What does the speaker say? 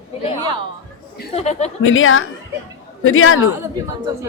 မေလေးရော မေလေးကဒုတိယလူ အဲ့လိုပြမကြုံ။